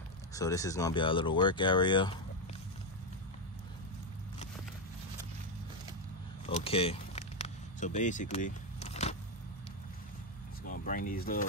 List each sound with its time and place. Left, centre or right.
0.3 s speech: centre
6.4 s a sound: centre
10.6 s speech: left